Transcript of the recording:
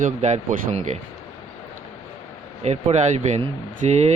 দায়ের প্রসঙ্গে। এরপরে আসবেন যে।